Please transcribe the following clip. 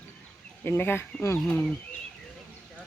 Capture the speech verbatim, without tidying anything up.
เห็นไหมคะ อือหือ